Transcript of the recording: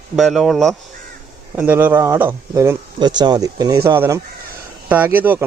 ബലമുള്ള എന്തെങ്കിലും റാഡോ എന്തെങ്കിലും വെച്ചാൽ മതി. പിന്നെ ഈ സാധനം ടാഗ് ചെയ്ത് വെക്കണം.